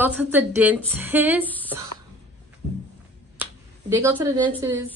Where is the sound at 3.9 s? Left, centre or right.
Centre.